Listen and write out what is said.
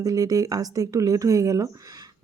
লেটে আসতে একটু লেট হয়ে গেল।